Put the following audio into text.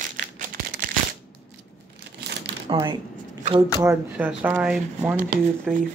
Alright, code card set aside. 1, 2, 3,